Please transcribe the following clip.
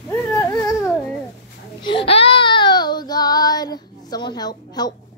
Oh God! Someone help! Help!